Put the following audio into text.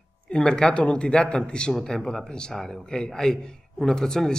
Il mercato non ti dà tantissimo tempo da pensare, ok? Hai una frazione di